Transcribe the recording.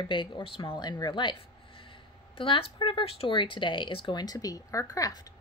Big or small in real life. The last part of our story today is going to be our craft.